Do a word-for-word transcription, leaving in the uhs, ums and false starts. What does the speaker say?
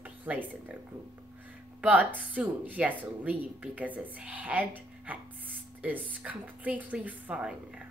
Place in their group. But soon he has to leave because his head has, is completely fine now.